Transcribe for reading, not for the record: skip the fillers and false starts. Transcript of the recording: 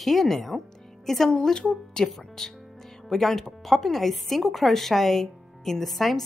Here now is a little different. We're going to be popping a single crochet in the same